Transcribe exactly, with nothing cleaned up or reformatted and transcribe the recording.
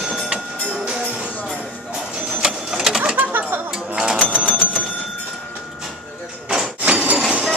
Uh.